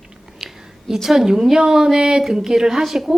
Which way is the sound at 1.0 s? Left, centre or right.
Centre.